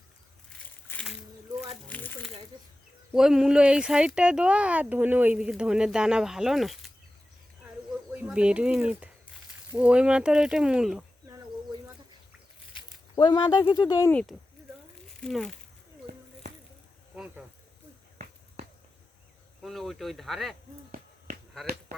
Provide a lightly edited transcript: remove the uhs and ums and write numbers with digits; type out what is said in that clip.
মূলো আর ধনে কোন জায়গায়? ওই মূলো এই সাইডটায় দেওয়া আর ধনে ওই দিকে। ধনের দানা ভালো না, বেরোয়নি তো। ওই মাথার ওইটা মূলো। না না, ওই মাথা। ওই মাথায় কিছু দেয়নি তো, না। কোনটা? কোন ওইটা ওই ধারে ধারে তো।